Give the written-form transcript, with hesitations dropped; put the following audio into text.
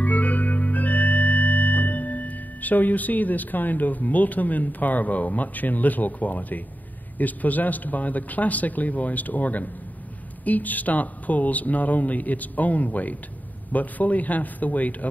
So you see this kind of multum in parvo, much in little quality, is possessed by the classically voiced organ. Each stop pulls not only its own weight, but fully half the weight of